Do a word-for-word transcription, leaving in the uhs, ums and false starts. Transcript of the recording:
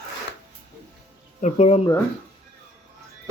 তারপর আমরা।